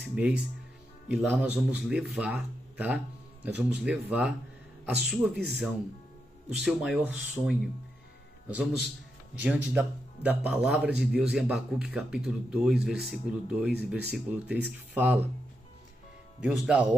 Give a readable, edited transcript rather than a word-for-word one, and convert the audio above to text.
Mês, e lá nós vamos levar, tá? Nós vamos levar a sua visão, o seu maior sonho. Nós vamos diante da palavra de Deus em Habacuque capítulo 2, versículo 2 e versículo 3, que fala: Deus dá